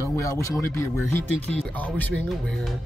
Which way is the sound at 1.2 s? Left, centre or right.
Right.